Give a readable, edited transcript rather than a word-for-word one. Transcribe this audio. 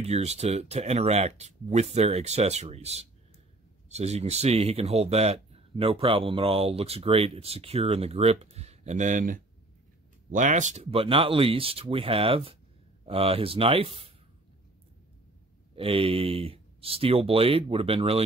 Figures to interact with their accessories. So as you can see, he can hold that no problem at all. Looks great. It's secure in the grip. And then last but not least, we have his knife. A steel blade would have been really